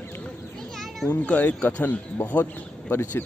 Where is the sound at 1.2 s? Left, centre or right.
Left.